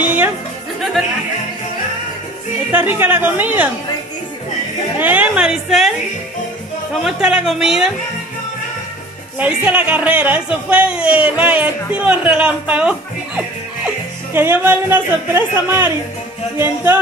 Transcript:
Amiga. ¿Está rica la comida? Riquísima. Maricel, ¿cómo está la comida? La hice la carrera, eso fue, vaya, estilo relámpago. Quería darle una sorpresa a Mari. Y entonces.